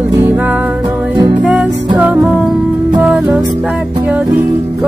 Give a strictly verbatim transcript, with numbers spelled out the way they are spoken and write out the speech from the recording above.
Divano e che sto mondo è lo specchio di.